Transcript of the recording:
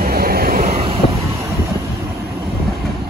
(no speech)